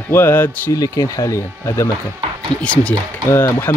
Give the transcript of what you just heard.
وهذا الشيء اللي كاين حاليا، هذا ما كان. الاسم ديالك؟ محمد.